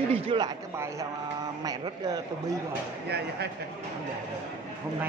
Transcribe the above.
Đi chiếu lại cái bài mẹ rất từ bi rồi. Dạ. Hôm nay.